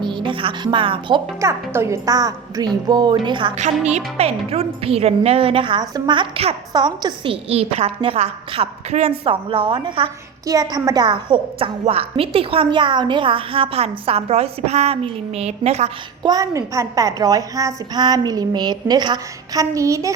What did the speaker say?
นี้นะคะ มาพบกับ Toyota r e v o นะคะ คันนี้เป็นรุ่น p r u n n e r นะคะ Smart Cab 2.4 E Plus นะคะ ขับเคลื่อน 2 ล้อนะคะ เกียร์ธรรมดา 6 จังหวะ มิติความยาวนะคะ 5,315มิลลิเมตรนะคะ กว้าง 1,855มิลลิเมตรนะคะ คันนี้นะ